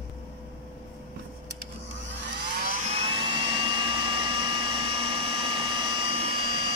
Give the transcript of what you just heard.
(no speech)